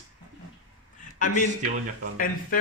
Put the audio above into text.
I mean, Stealing your thunder. In